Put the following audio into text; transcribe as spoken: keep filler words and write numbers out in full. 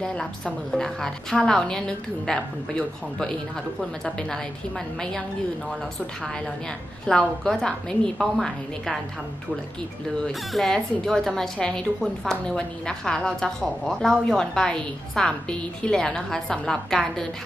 ได้รับเสมอนะคะ ถ้าเราเนี่ยนึกถึงแต่ผลประโยชน์ของตัวเองนะคะ ทุกคนมันจะเป็นอะไรที่มันไม่ยั่งยืนเนาะแล้วสุดท้ายแล้วเนี่ยเราก็จะไม่มีเป้าหมายในการทำธุรกิจเลย และสิ่งที่เราจะมาแชร์ให้ทุกคนฟังในวันนี้นะคะ เราจะขอเล่าย้อนไป สาม ปีที่แล้วนะคะสำหรับการเดินทาง